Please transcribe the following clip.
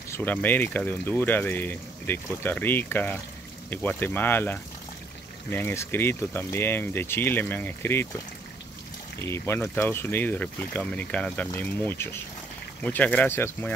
Sudamérica, de Honduras, de Costa Rica, de Guatemala. Me han escrito también, de Chile me han escrito. Y bueno, Estados Unidos y República Dominicana también muchos. Muchas gracias, muy